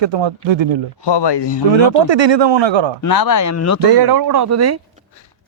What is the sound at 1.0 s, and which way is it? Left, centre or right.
Speech, left.